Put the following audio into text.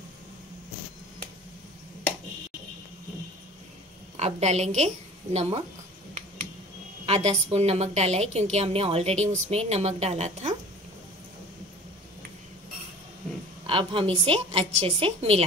अब डालेंगे नमक। आधा स्पून नमक डाला है क्योंकि हमने ऑलरेडी उसमें नमक डाला था। अब हम इसे अच्छे से मिला।